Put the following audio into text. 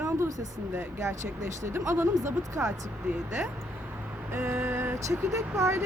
Anadolu Lisesi'nde gerçekleştirdim. Alanım zabıt katipliğiydi. Çekirdek bir aile.